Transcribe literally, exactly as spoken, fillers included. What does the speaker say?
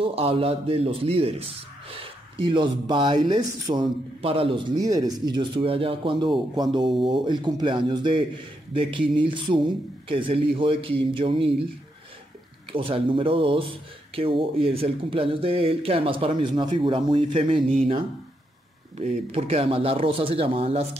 Habla de los líderes. Y los bailes son para los líderes. Y yo estuve allá cuando, cuando hubo el cumpleaños de, de Kim Il-sung, que es el hijo de Kim Jong-il, o sea, el número dos que hubo, y es el cumpleaños de él, que además para mí es una figura muy femenina, eh, porque además las rosas se llamaban las